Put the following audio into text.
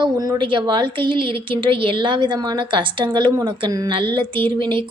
உன்னுடைய வாழ்க்கையில் இருக்கின்ற எல்லா விதமான கஷ்டங்களும் உனக்கு நல்ல தீர்வினை.